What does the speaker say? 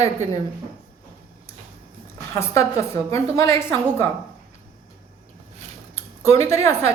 की नाही? हसतात कसं? पण तुम्हाला एक सांगू का, कोणीतरी असा.